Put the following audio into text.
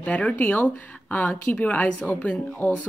Better deal. Keep your eyes open also.